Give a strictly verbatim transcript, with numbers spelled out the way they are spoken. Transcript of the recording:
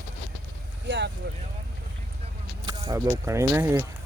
આ બહુ ઘણી નહીં.